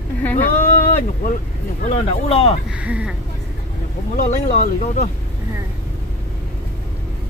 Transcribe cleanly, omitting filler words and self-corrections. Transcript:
Ơ, nhục có lo đậu lo. Nhục có lo lấy lo lười đâu thôi.